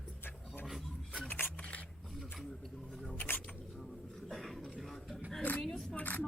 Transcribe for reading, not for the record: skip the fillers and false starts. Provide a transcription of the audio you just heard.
Gratuluję tego nowego auta. W imieniu społeczności.